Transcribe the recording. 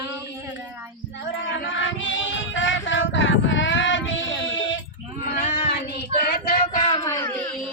नवरा माणिक चौकामध्ये, माणिक चौकामध्ये.